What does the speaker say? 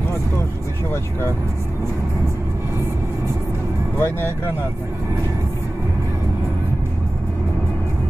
Ну, это тоже еще в очках. Двойная граната.